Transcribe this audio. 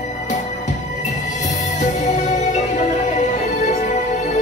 (no speech)